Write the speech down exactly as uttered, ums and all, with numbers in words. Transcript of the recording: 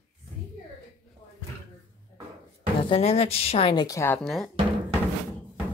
Nothing in the china cabinet.